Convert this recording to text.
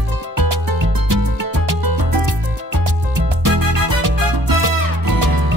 (no speech)